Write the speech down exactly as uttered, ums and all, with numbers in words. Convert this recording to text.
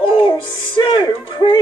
All so